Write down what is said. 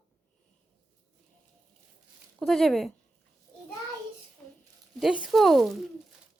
কোথায় যাবে? স্কুল।